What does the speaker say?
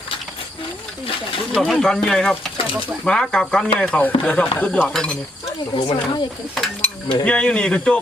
สุดยอดของการใหญ่ครับ มหากาพย์การใหญ่เขาเดี๋ยวครับสุดยอดครับมื้อนี้ ใหญ่อยู่นี่ก็โจก